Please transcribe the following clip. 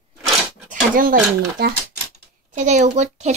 자전거입니다. 제가 요거 계속.